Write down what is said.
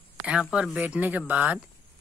यहाँ पर बैठने के बाद।